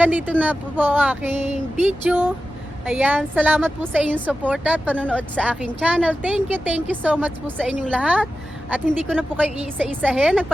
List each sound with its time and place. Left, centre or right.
0.0 s a woman's voice: centre
1.5 s a sound: right
2.0 s a woman's voice: centre